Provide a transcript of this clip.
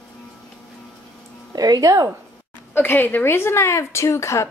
There you go. Okay, the reason I have 2 cups